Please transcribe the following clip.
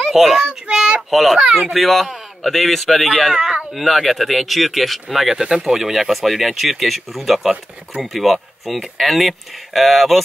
Halat krumplival, a Davis pedig ilyen nuggetet, ilyen csirkés nuggetet, nem tudom, hogy mondják azt magyarul, ilyen csirkés rudakat krumplival fogunk enni. Valószínűleg.